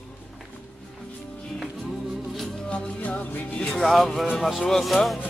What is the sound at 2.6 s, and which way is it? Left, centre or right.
Music, centre.